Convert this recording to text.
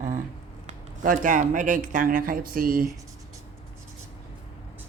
ก็จะไม่ได้ตังค์นะคะ FC.